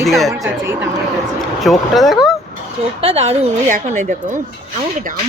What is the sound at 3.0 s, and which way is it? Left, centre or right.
A woman's voice, right.